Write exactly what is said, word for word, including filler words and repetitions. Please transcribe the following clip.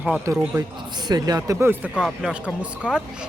Багато робить все для А Т Б. Ось така пляшка мускат.